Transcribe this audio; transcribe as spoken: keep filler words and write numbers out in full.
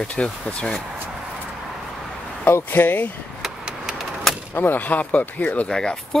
Too. That's right. Okay. I'm gonna hop up here. Look, I got foot.